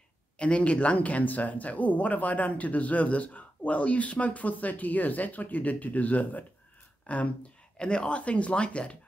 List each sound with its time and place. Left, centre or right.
0.4 s speech: left
8.2 s speech: left